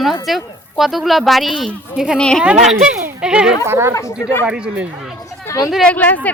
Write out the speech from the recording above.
মনে হচ্ছে কতগুলো বাড়ি এখানে। পাড়ার প্রতিটা বাড়ি চলে আসবে। বন্ধুরা, এগুলো হচ্ছে।